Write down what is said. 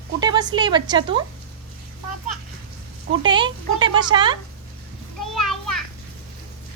कुठे बसली बच्चा तू? कुठे कुठे बसा?